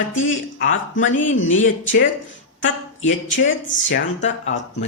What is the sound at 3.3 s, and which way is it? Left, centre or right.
Speech, left.